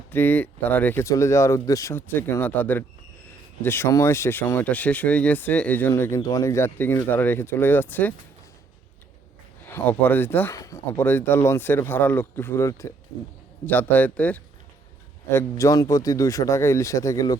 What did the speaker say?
যাত্রী তারা রেখে চলে যাওয়ার উদ্দেশ্য হচ্ছে, কেননা তাদের যে সময় সে সময়টা শেষ হয়ে গেছে, এই জন্য কিন্তু অনেক যাত্রী কিন্তু তারা রেখে চলে যাচ্ছে। অপরাজিতা লঞ্চের ভাড়া লক্ষ্মীপুরের যাতায়াতের একজন প্রতি 200 টাকা, ইলিশা থেকে।